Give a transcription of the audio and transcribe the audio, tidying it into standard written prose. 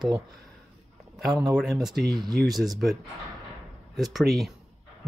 I don't know what MSD uses, but it's pretty.